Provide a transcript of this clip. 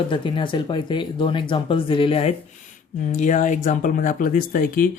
पद्धतीने असेल. पहा, इथे दोन एक्झाम्पल्स दिलेले आहेत. या एक्झाम्पलमध्ये आपल्याला दिसतं आहे की.